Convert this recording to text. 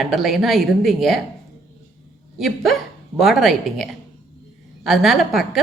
அண்டர்லைனாக இருந்தீங்க, இப்போ பார்டர் ஆகிட்டீங்க. அதனால் பக்கத்து.